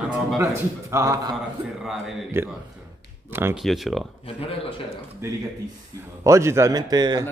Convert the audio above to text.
Roba per far atterrare l'elicottero. Anch'io ce l'ho. E Annarella c'era? Delicatissimo. Oggi talmente.